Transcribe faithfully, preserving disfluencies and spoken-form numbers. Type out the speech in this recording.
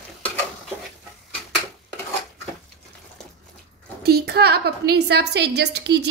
तीखा आप अपने हिसाब से एडजस्ट कीजिए।